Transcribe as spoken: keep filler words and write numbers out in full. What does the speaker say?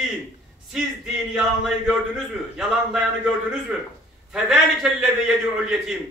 Siz dini yalanlayı gördünüz mü? Yalanlayanı gördünüz mü? Fezâlikellezî yed'ul yetim.